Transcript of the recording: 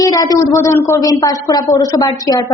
রাতে উদ্বোধন করবেন পাঁশকুড়া পৌরসভার।